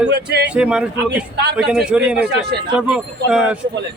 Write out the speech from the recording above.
সেই মানুষগুলোকে ওইখানে সরিয়ে নিয়েছে। সর্ব।